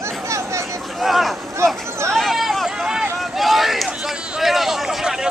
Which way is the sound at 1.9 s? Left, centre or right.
Right.